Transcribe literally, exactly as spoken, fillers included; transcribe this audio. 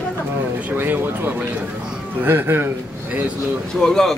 This shit right here, one twelve right here. Right here's a little. So love.